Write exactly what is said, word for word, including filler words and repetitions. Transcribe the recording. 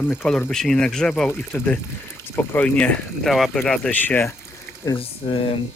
Kolor by się nie nagrzewał i wtedy spokojnie dałaby radę się z,